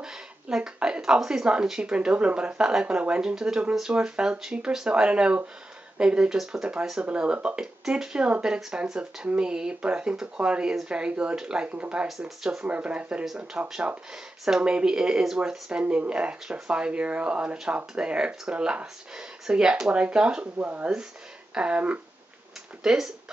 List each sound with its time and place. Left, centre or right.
0.0 s speech: centre
12.2 s speech: centre
12.6 s speech: right
15.8 s speech: right
20.5 s speech: right
22.8 s speech: centre